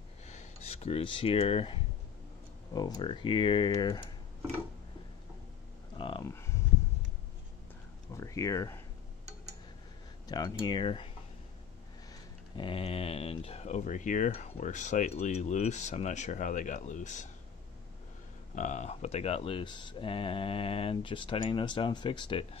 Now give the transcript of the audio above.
Screws here, over here, over here, down here, and over here were slightly loose. I'm not sure how they got loose, but they got loose, and just tightening those down fixed it.